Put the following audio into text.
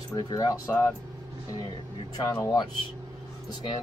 But if you're outside and you're trying to watch the scan